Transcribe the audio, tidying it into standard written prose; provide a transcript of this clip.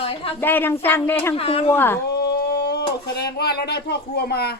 ได้ทั้งช่างได้ทั้งครัว โอ้แสดงว่าเราได้พ่อครัวมา